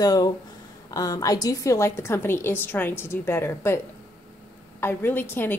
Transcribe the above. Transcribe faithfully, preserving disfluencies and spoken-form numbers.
So um, I do feel like the company is trying to do better, but I really can't.